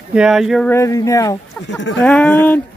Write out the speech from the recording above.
Yeah, you're ready now. And.